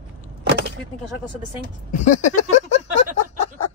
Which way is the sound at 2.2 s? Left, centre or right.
Left.